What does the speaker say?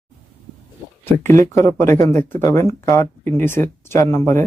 তো ক্লিক করার পর এখানে দেখতে পাবেন কার্ড পিন reset 4 নম্বরে।